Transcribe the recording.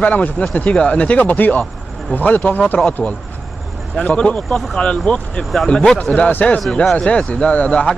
فعلا ما شفناش نتيجة بطيئه وخدت فترة أطول. يعني كله متفق على البطء بتاع المجلس البطء ده أساسي، ده أساسي، ده حاجة.